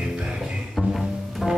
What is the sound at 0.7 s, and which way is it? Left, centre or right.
Double bass, centre.